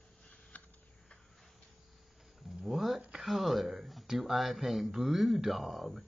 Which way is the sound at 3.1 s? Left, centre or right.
Centre.